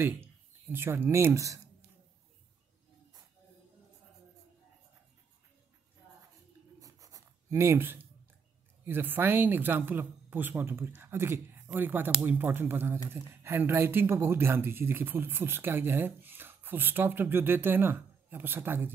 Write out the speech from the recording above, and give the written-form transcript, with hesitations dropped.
In short, names. Names is a fine example of post modern poetry. अब देखिए, और एक बात आपको इम्पोर्टेंट बताना चाहते हैं, हैंड राइटिंग पर बहुत ध्यान दीजिए। देखिए फुल क्या है, फुल स्टॉप जब जो देते हैं ना, यहाँ पर सटा के।